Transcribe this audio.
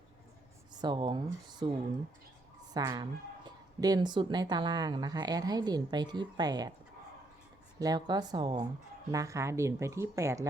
2 0 3 เด่นสุดในตารางนะคะ แอดให้เด่นไปที่ 8 แล้วก็ 2 นะคะ เด่นไปที่ 8 แล้ว